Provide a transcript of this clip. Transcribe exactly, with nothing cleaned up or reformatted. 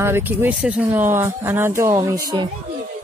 Ah, perché questi sono anatomici.